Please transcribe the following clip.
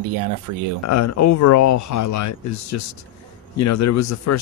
Indiana for you? An overall highlight is just, that it was the first